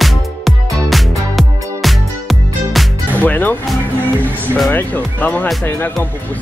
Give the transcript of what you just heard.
Bueno, provecho. Vamos a desayunar con pupusas.